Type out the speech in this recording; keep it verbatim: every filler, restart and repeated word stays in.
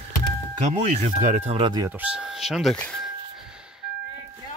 გამოიღებთ გარეთ ამ რადიატორს. შემდეგ.